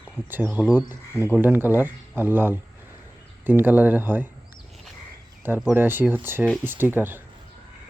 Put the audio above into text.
হচ্ছে হলুদ মানে গোল্ডেন কালার আর লাল, তিন কালারের হয়। তারপরে আসি হচ্ছে স্টিকার।